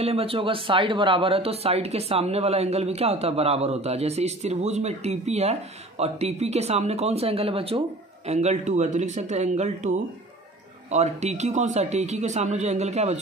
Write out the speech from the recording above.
बच्चों अगर साइड बराबर है तो साइड के सामने वाला एंगल भी क्या होता है, बराबर होता है। जैसे इस त्रिभुज में टीपी है और टीपी के सामने कौन सा एंगल है बच्चों, एंगल 2 है, तो लिख सकते हैं एंगल 2। और TQ कौन सा, TQ के सामने जो एंगल क्या है बच्चों?